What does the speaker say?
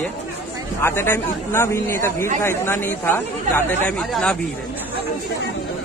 आते टाइम इतना भीड़ नहीं था, भीड़ था इतना नहीं था, जाते टाइम इतना भीड़ है।